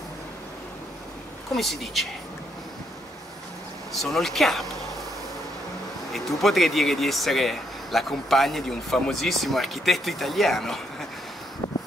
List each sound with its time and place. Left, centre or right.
1.5 s speech: centre
3.9 s speech: centre
6.1 s speech: centre
11.6 s a sound: left